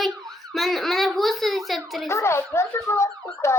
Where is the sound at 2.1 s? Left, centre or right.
Left.